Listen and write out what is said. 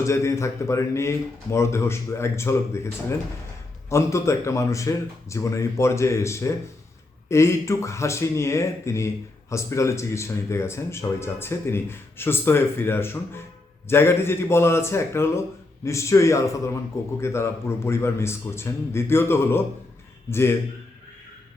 পর্যায়ে তিনি থাকতে পারেননি, মরদেহ শুধু এক ঝলক দেখেছিলেন। অন্তত একটা মানুষের জীবনের এই পর্যায়ে এসে এইটুক হাসি নিয়ে তিনি হসপিটালে চিকিৎসা নিতে গেছেন। সবাই চাচ্ছে তিনি সুস্থ হয়ে ফিরে আসুন। জায়গাটি যেটি বলার আছে, একটা হলো নিশ্চয়ই আরাফাত রহমান কোকোকে তারা পুরো পরিবার মিস করছেন। দ্বিতীয়ত হলো যে